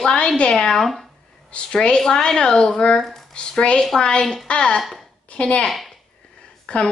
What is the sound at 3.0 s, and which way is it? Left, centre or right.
Speech, centre.